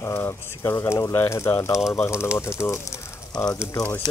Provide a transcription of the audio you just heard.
চিকাৰৰ কাৰণে ওলাই আহে, ডাঙৰ বাঘৰ লগত সেইটো যুদ্ধ হৈছে।